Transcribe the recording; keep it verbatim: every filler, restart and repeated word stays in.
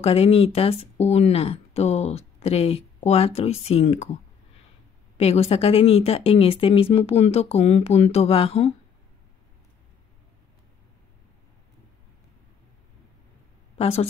Cadenitas, una, dos, tres, cuatro y cinco. Pego esta cadenita en este mismo punto con un punto bajo. Paso al